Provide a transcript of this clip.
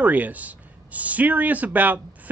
Serious about